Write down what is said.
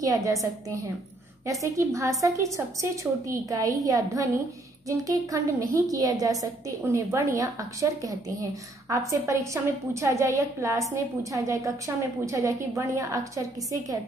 किया जा सकते हैं। जैसे कि भाषा की सबसे छोटी इकाई या ध्वनि जिनके खंड नहीं किया जा सकते उन्हें वर्ण या अक्षर कहते हैं। आपसे परीक्षा में पूछा जाए या क्लास में पूछा जाए, कक्षा में पूछा जाए कि वर्ण या अक्षर किसे कहते।